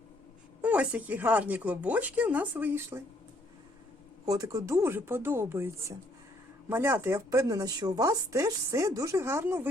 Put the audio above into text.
Ось які гарні клубочки у нас вийшли. Котику дуже подобається. Малята, я впевнена, що у вас теж все дуже гарно.